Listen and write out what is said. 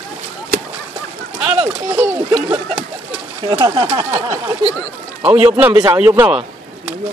Ong yŭp năm, bi sang yŭp năm à?